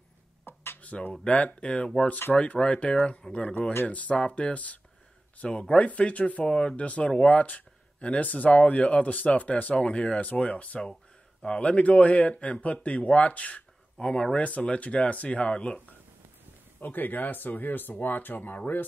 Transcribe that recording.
So that works great right there. I'm going to go ahead and stop this. So a great feature for this little watch. And this is all your other stuff that's on here as well. So let me go ahead and put the watch on my wrist and let you guys see how it looks. Okay guys, so here's the watch on my wrist.